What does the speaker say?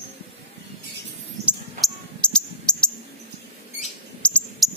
(no speech)